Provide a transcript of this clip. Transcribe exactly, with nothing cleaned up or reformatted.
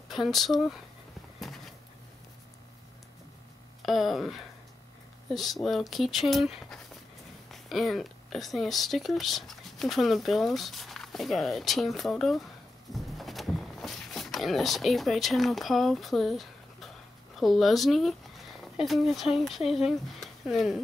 Pencil, um, this little keychain, and a thing of stickers. And from the Bills, I got a team photo, and this eight by ten of Paul Posluszny, I think that's how you say his name. And then